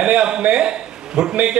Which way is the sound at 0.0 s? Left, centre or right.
Right.